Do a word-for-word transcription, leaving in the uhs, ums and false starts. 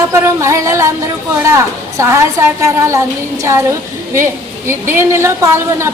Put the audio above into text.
మహిళలందరూ కూడా సహాయ సహకారాలు అందించారు. దీనిలో పాల్గొన్న.